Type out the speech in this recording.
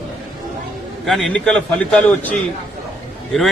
కానీ ఎన్నికల ఫలితాలు వచ్చి 20.